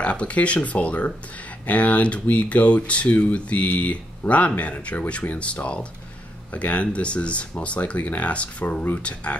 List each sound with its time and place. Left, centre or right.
0.0 s speech: left